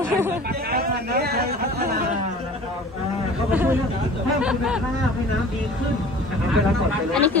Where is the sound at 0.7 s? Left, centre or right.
Right.